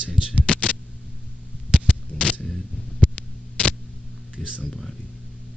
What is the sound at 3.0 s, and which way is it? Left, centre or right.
Hum, left.